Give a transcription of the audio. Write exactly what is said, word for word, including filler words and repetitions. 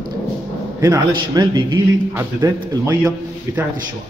هنا على الشمال بيجي لي عدادات المية بتاعه الشقق.